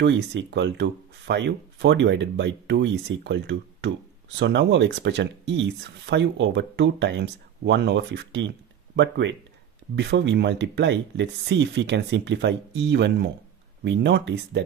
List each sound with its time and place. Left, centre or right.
0.0 s speech: right